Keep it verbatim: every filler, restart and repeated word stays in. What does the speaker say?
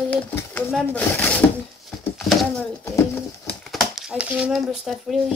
Good remember thing, memory thing. I can remember stuff really.